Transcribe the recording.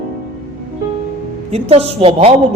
ಇಂಥ ಸ್ವಭಾವಗಳು.